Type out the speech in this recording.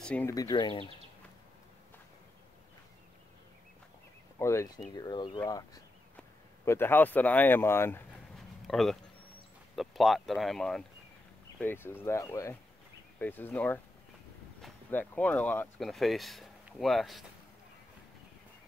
Seem to be draining. Or they just need to get rid of those rocks. But the house that I am on, or the plot that I'm on, faces that way, faces north. That corner lot's going to face west.